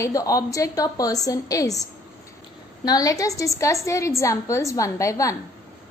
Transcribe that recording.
The object or person is. Now let us discuss their examples one by one.